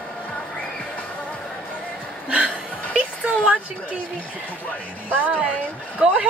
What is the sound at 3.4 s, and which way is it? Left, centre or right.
Speech, right.